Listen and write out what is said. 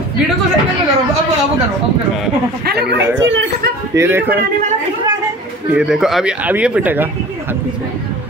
Video को सही करो, अब करो, अब करो। हेलो गाइस, ये लड़का ये देखो, ये देखो, अब ये पिटेगा। हाथ पीछे।